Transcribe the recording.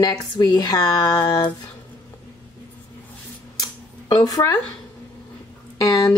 Next we have Ofra, and